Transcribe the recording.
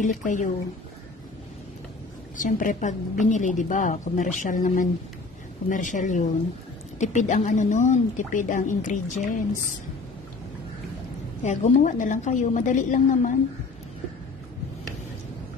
Bili kayo. Siyempre, pag binili, di ba, commercial naman, commercial yun. Tipid ang ano nun, tipid ang ingredients. Kaya gumawa na lang kayo, madali lang naman.